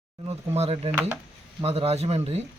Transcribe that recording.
వినోద్ కుమార్ రెడ్డి అండి, మాది రాజమండ్రి.